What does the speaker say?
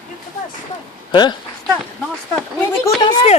Huh? Start, no start. We go downstairs.